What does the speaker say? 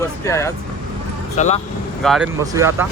वस्ती आहे आज. चला, गाडीन बसूया आता.